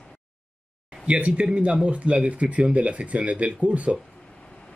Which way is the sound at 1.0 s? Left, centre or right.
Right.